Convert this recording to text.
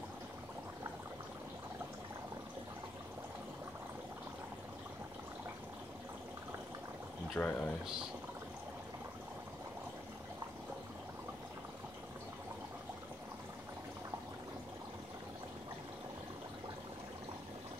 And dry ice.